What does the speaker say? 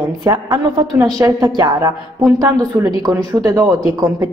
Hanno fatto una scelta chiara, puntando sulle riconosciute doti e competenze.